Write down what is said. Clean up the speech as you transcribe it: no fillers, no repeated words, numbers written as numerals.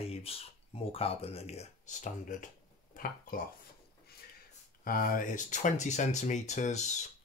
Saves more carbon than your standard pack cloth. It's 20 centimetres.